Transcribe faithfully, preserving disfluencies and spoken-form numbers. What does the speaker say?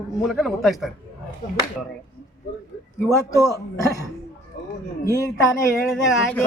ಮೂಲಕ ನಾವು ಒತ್ತಾಯಿಸ್ತಾ ಇದ್ದೀವಿ. ಇವತ್ತು ಈಗ ತಾನೇ ಹೇಳಿದ ಹಾಗೆ.